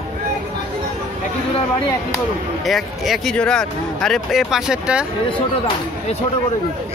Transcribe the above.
একই জোড়ার বাড়ি, একই গরু। একই জোড়ার। আর এ পাশেরটা? এই ছোট দাম, এই ছোট করে দিই।